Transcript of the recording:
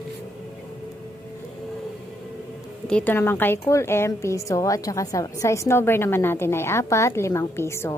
Dito naman kay Cool M, piso. At saka sa Snowbear naman natin ay 4, 5 piso.